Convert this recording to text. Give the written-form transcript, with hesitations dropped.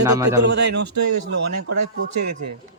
তেঁতুল বোধহয় নষ্ট হয়ে গেছিলো, অনেক কটাই পচে গেছে।